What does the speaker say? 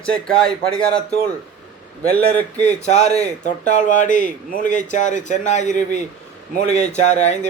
காய் படிகாரத்தூள், வெள்ளருக்கு சாறு, தொட்டால்வாடி மூலிகை சாறு, சென்னாகிருவி மூலிகை சாறு 5.